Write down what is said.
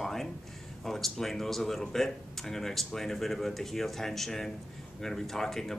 I'll explain those a little bit. I'm going to explain a bit about the heel tension. I'm going to be talking